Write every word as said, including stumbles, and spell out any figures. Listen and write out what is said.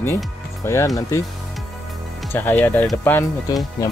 Ini supaya nanti cahaya dari depan itu nyampe.